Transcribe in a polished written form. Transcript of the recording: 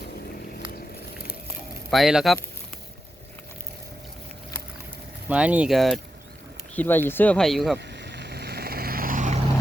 ไปแล้วครับ ไม้นี่ก็ คิดว่าจะเสื้อไผ่อยู่ครับ